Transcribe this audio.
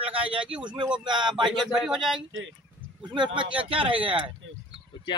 लगाई जाएगी, उसमें वो बाइज्जत बरी हो जाएगी। उसमें क्या रह गया है? तो क्या?